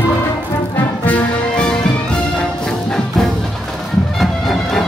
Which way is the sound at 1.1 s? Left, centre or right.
Centre.